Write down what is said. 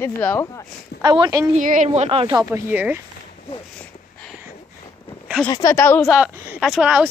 Though. I went in here and went on top of here. Because I thought that was out. That's when I was.